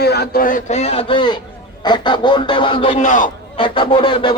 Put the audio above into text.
আগ্রহে চেয়ে আছে একটা ভোট দেওয়ার জন্য, একটা ভোটের।